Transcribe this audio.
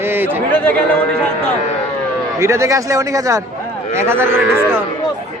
এই যে ভিডিও দেখে আসলে 19,000, 1000 করে ডিসকাউন্ট।